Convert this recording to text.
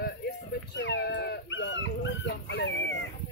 Eerst een beetje, ja, gehoorzaam. Allee, gehoorzaam.